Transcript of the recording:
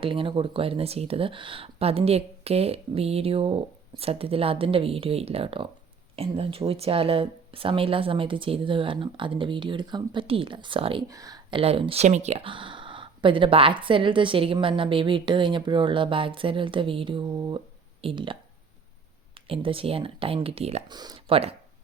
ഇങ്ങനെ കൊടുക്കുമായിരുന്നു ചെയ്തത്. അപ്പം അതിന്റെയൊക്കെ വീഡിയോ സത്യത്തിൽ അതിന്റെ വീഡിയോ ഇല്ല കേട്ടോ. എന്താണെന്ന് ചോദിച്ചാൽ സമയമില്ലാ സമയത്ത് ചെയ്തത് കാരണം അതിന്റെ വീഡിയോ എടുക്കാൻ പറ്റിയില്ല. സോറി, എല്ലാവരും ഒന്ന് ക്ഷമിക്കുക. അപ്പോൾ ഇതിന്റെ ബാക്ക് സൈഡിലത്തെ ശരിക്കും പറഞ്ഞാൽ ബേബി ഇട്ട് കഴിഞ്ഞപ്പോഴുള്ള ബാക്ക് സൈഡിലത്തെ വീഡിയോ ഇല്ല. എന്താ ചെയ്യാൻ, ടൈം കിട്ടിയില്ല. പോട്ടെ.